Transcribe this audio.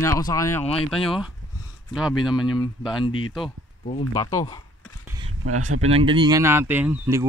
Na ako sa kanya, kung makita nyo, oh. Grabe naman yung daan dito. Puro bato. Wala sa pinanggalingan natin. Ligo.